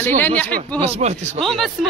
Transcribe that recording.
لأني أحبهم. مسموح تسبقي. هو مسموح.